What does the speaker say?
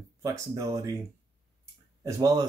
flexibility, as well as